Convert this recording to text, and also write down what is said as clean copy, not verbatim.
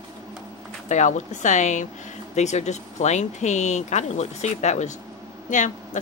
They all look the same. These are just plain pink. I didn't look to see if that was, yeah, that's